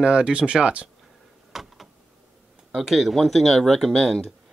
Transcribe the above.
Do some shots. Okay, the one thing I recommend